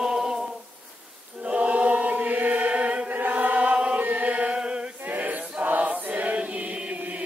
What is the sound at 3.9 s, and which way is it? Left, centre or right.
Chant, right.